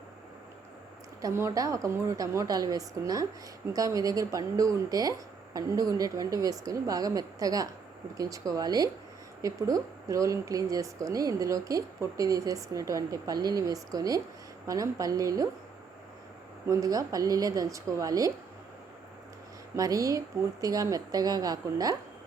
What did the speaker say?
Tomato ఒక 3 టమోటాలు వేసుకున్నా. ఇంకా మీ దగ్గర పండు ఉంటే పండు ఉండేటువంటి వేసుకొని బాగా మెత్తగా ఉడికించుకోవాలి. ఇప్పుడు రోలుని క్లీన్ చేసుకొని ఇందులోకి పొట్టు తీసేసుకునేటువంటి పల్లీలు వేసుకొని మనం ముందుగా పల్లీలే దంచుకోవాలి. మరీ పూర్తిగా మెత్తగా కాకుండా.